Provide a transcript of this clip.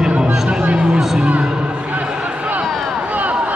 Штайнбергу Василию.